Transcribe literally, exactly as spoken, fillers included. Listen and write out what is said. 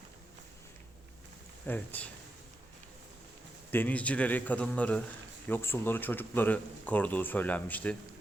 Evet. Denizcileri, kadınları, yoksulları, çocukları koruduğu söylenmişti.